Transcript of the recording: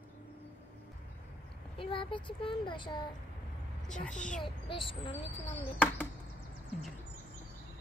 این باید بچه من باشه. چشم. بشکنم، می‌تونم. اینجا.